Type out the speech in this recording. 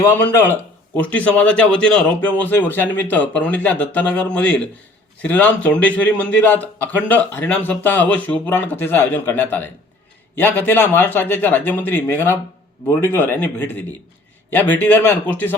सेवा मंडळ कोष्टी समाजाच्या वतीनं रौप्य महोत्सवी वर्षानिमित्त परभणीतल्या दत्तनगरमधील श्रीराम चौंडेश्वरी मंदिरात अखंड हरिनाम सप्ताह व शिवपुराण कथेचं आयोजन करण्यात आले. या कथेला महाराष्ट्र राज्याच्या राज्यमंत्री मेघना बोर्डीकर यांनी भेट दिली. या भेटीदरम्यान कोष्टी.